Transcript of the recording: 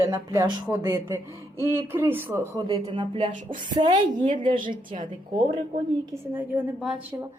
На пляж ходити, і крісло ходити на пляж. Усе є для життя. Де коврик коні якийсь, я навіть його не бачила.